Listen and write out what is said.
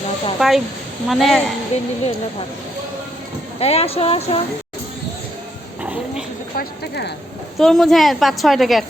পাই মানে। এই আসো আসো। তরমুজ হ্যাঁ 5-6 টাকা।